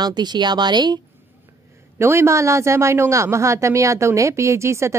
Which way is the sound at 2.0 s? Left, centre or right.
Right.